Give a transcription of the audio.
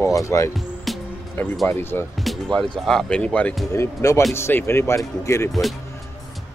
Far as like everybody's a op. Nobody's safe. Anybody can get it, but.